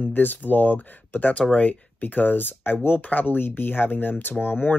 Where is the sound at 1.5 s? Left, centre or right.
Left.